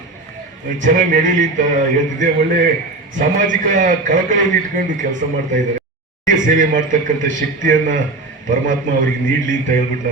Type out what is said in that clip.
ಚೆನ್ನಾಗಿ ನಡೀಲಿ ಅಂತ ಹೇಳ್ತಿದ್ದೆ. ಒಳ್ಳೆ ಸಾಮಾಜಿಕ ಕಳಕಳಿಯನ್ನು ಇಟ್ಕೊಂಡು ಕೆಲಸ ಮಾಡ್ತಾ ಇದ್ದಾರೆ. ಸೇವೆ ಮಾಡ್ತಕ್ಕಂಥ ಶಕ್ತಿಯನ್ನ ಪರಮಾತ್ಮ ಅವರಿಗೆ ನೀಡ್ಲಿ ಅಂತ ಹೇಳ್ಬಿಟ್ಟು.